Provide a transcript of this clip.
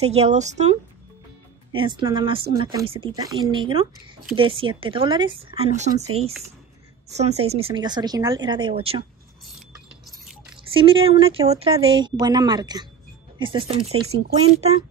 De Yellowstone. Es nada más una camisetita en negro de $7. Ah, no, son 6. Son 6, mis amigas. Original era de 8. Sí, miré una que otra de buena marca. Esta está en $6.50.